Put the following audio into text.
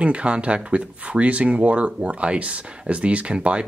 In contact with freezing water or ice, as these can bypass.